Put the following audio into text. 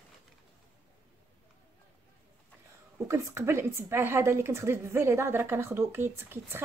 وكنت قبل متبعة هذا اللي كنت خديت بفيليدا، هذا راه كناخذو.